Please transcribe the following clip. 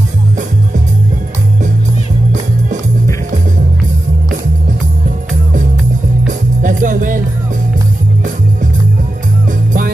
Let's go, man.